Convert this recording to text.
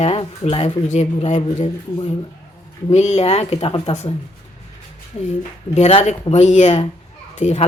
ফুলাই ফুইরে বুড়াই বুড়ে মিললা কিতা করতাছেন, বেড়ারে খুবাইয়া।